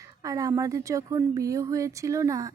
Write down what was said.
আর আমাদের যখন বিয়ে হয়েছিল না।